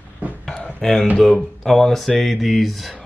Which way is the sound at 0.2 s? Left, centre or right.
Right.